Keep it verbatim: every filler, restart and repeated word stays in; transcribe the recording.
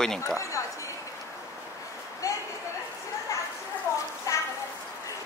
Спокойненько.